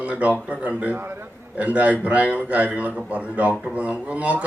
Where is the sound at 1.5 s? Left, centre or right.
Right.